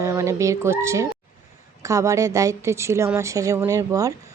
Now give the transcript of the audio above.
মানে বের করছে। খাবারের দায়িত্ব ছিল আমার সেজো বোনের বর।